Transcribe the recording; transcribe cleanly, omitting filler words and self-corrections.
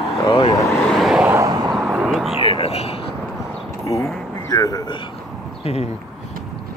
Oh yeah. Oh yeah. Oh yeah.